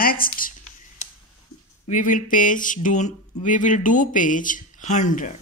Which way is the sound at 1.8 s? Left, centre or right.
Left.